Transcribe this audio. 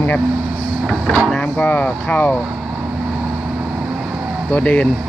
ครับ น้ำก็เข้า ตัวเดิน